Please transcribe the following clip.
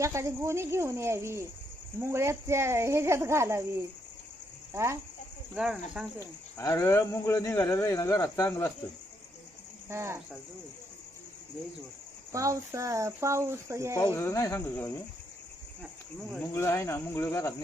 एखादी गोणी घेऊन यावी, मुंगळ्यात ह्याच्यात घालावी. हा. गाणं सांगते ना. अरे, मुंगळं निघालेलं आहे ना घरात, चांगलं असतं. हा. पावसाचं जोर लय जोर. पाऊस पाऊस पावसाचं नाही सांगतो तुला मी. मुंगळं आहे ना, मुंगळं घरात.